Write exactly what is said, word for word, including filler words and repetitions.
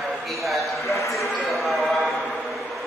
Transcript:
He had granted to our.